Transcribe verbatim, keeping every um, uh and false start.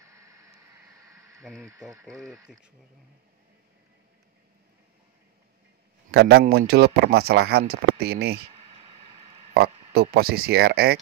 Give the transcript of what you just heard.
Mentok leutik suara. Kadang muncul permasalahan seperti ini. Waktu posisi R X.